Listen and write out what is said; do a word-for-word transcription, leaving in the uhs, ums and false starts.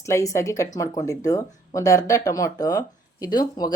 ಸ್ಲೈಸಾಗಿ cut ಮಾಡ್ಕೊಂಡಿದ್ದು, ಒಂದು ಅರ್ಧ ಟೊಮೊಟೊ, ಇದು.